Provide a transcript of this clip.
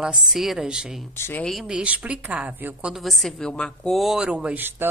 Cera, gente, é inexplicável. Quando você vê uma cor, uma estampa,